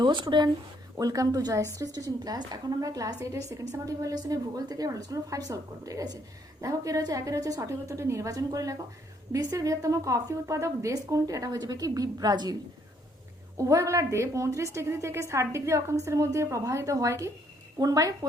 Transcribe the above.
Hello student, welcome to Joyshree teaching class. এখন আমরা class 8-এর second summative ইভ্যালুয়েশনের ভূগোল থেকে মডেলসগুলো 5 সলভ করবো, ঠিক আছে? দেখো কি রয়েছে, একে রয়েছে সঠিক উত্তরটি নির্বাচন করে লেখো। বিশ্বের বৃহত্তম কফি উৎপাদক দেশ কোনটি? এটা হয়ে যাবে কি বি, ব্রাজিল। উভয় গোলার্ধে 35 ডিগ্রি থেকে 60 ডিগ্রি অক্ষাংশের মধ্যে প্রবাহিত হয় কি কোন বায়ু?